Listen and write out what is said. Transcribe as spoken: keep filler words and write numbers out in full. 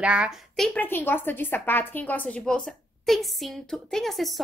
Tem pra quem gosta de sapato, quem gosta de bolsa, tem cinto, tem acessório.